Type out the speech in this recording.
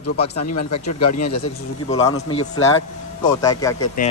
जो पाकिस्तानी मैन्युफैक्चर्ड गाड़ियाँ जैसे कि सुजुकी बोलान, उसमें ये फ्लैट का होता है, क्या कहते हैं।